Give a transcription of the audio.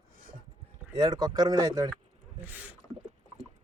ಎರಡು ಕೊಕ್ಕರ್ ಮೀನು ಆಯ್ತು ನೋಡಿ.